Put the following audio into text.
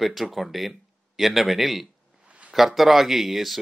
பெற்றுக்கொண்டேன். என்னவெனில், கர்த்தராகிய இயேசு.